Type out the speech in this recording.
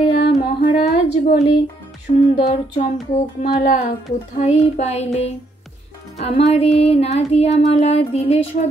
মহারাজ বলে, সুন্দর চম্পকমালা কোথায় পাইলে? আমারে না দিয়া মালা দিলে।